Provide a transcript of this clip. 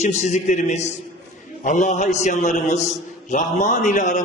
Geçimsizliklerimiz, Allah'a isyanlarımız, Rahman ile.